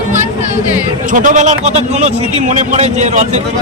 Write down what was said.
ছোটবেলার কথা কোনো স্মৃতি মনে পড়ে যে রথে?